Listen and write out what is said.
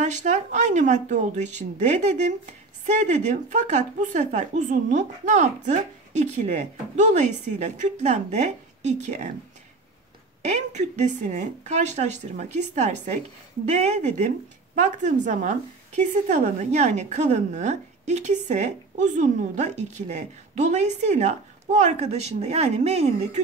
Arkadaşlar aynı madde olduğu için D dedim, S dedim. Fakat bu sefer uzunluk ne yaptı? 2L. Dolayısıyla kütlem de 2M. M kütlesini karşılaştırmak istersek D dedim. Baktığım zaman kesit alanı yani kalınlığı 2S, uzunluğu da 2L. Dolayısıyla bu arkadaşın da yani M'nin de